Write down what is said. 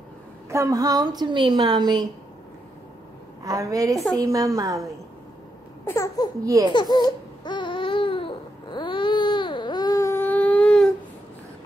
Come home to me, Mommy. I already see my mommy. Yes.